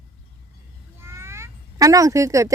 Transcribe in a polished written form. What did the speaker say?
อ่ะน้องถือเกิด